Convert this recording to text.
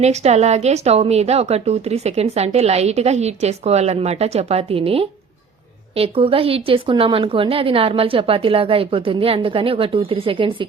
Next అలాగే stove మీద ఒక 2-3 సెకండ్స్ అంటే లైట్గా హీట్ చేసుకోవాలన్నమాట చపాతీని. ఎక్కువగా హీట్ చేసుకున్నాం అనుకోండి, అది నార్మల్ చపాతీ లాగా అయిపోతుంది. అందుకని ఒక 2-3 సెకండ్స్.